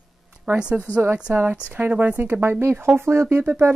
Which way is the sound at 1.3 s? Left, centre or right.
Right.